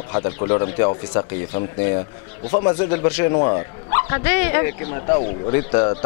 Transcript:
حتى ال couleur نتاعو في ساقيه، فهمتني. وفما زاد ال berger noir. قد إيه؟ كيما تو ريت.